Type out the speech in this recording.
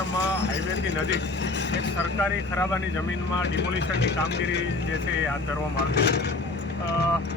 હાઈવેથી નજીક એક સરકારી ખરાબાની જમીનમાં ડિમોલિશનની કામગીરી જે છે એ હાથ ધરવામાં આવી છે.